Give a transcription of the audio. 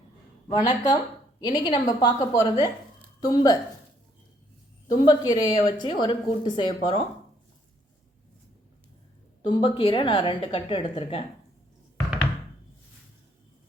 வணக்கம். இன்றைக்கி நம்ம பார்க்க போகிறது தும்பக்கீரையை வச்சு ஒரு கூட்டு செய்ய போகிறோம். தும்பக்கீரை நான் 2 கட்டு எடுத்திருக்கேன்.